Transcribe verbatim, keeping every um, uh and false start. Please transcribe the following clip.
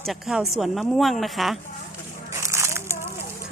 จะเข้าสวนมะม่วงนะคะ